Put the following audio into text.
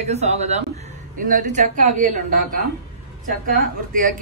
സ്വാഗതം. ഇന്നൊരു ചക്ക അവിയൽ ഉണ്ടാക്കാം. ചക്ക വൃത്തിയാക്കി.